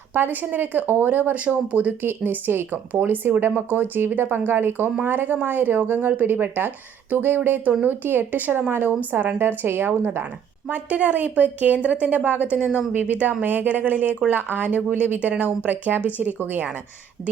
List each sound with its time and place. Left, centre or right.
0.1 s a woman's voice: right
1.3 s speech: right
2.0 s speech: right
2.9 s a woman's voice: right
10.7 s a woman's voice: right